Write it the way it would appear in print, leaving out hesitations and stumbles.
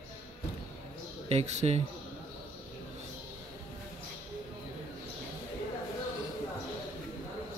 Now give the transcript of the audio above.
Exe.